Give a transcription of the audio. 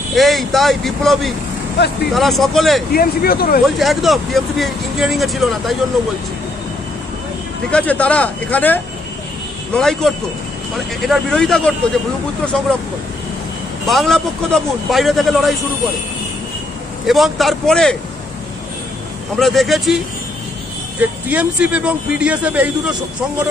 এই তাই বিপ্লবী তারা সকলে টিএমসিপিও তো রয়েছে। বলছি একদম, টিএমসিপি ইঞ্জিনিয়ারিং এ ছিল না, তাই জন্য বলছি, ঠিক আছে। তারা এখানে লড়াই করতো, মানে এটার বিরোধিতা করতো যে ভূমিপুত্র সংরক্ষণ। বাংলা পক্ষ তখন বাইরে থেকে লড়াই শুরু করে এবং তারপরে আমরা দেখেছি যে টিএমসিপি এবং পিডিএসএফ এই দুটো সংগঠন।